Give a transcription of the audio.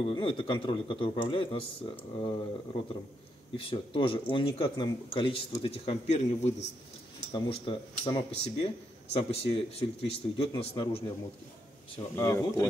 Ну, это контроллер, который управляет у нас ротором. И все. Тоже он никак нам количество вот этих ампер не выдаст, потому что сам по себе все электричество идет у нас с наружной обмотки. Все. А внутренний.